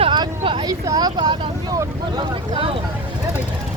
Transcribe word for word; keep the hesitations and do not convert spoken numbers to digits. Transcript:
ভাই সাহেব, আর আমি উঠবো না।